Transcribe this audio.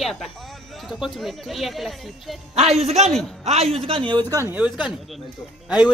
Hapa tutakuwa tumeclear kila kitu. Ah, haiwezekani. Ah, haiwezekani, haiwezekani, haiwezekani.